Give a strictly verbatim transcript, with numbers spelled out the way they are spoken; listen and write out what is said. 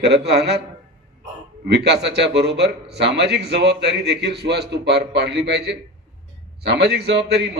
करत राहणार. विकासाच्या बरोबर सामाजिक जबाबदारी देखील सुहास तू पार पाडली पाहिजे. सामाजिक जबाबदारी.